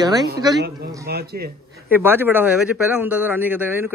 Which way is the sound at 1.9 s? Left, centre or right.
Centre.